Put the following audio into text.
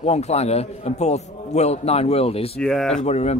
One clanger and Porth nine worldies. Yeah. Everybody remembers.